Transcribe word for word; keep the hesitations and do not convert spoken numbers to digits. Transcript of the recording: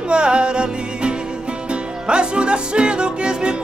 Ali, mas o destino quis me